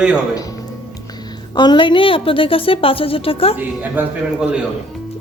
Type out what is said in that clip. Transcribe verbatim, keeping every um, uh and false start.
হবে। অনলাইনে আপনাদের কাছে পাঁচ হাজার টাকা। জি, অ্যাডভান্স পেমেন্ট করলেই হবে।